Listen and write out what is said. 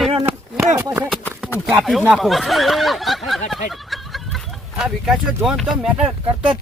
કાપી જ નાખો. આ વિકાસ જોન તો મેટર કરતો જ.